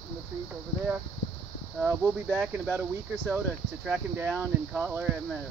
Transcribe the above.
in the trees over there. We'll be back in about a week or so to track him down and collar him.